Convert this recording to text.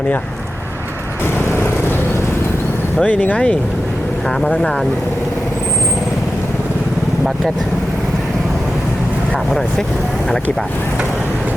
เนี่ย เฮ้ย นี่ไง หามาตั้งนาน บักเก็ต ถามเขาหน่อยสิอันละกี่บาท